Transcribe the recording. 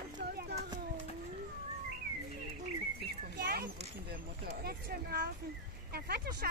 Guckt sich vom warmen Rücken der Mutter alles Jetzt schon draußen. Der Vater.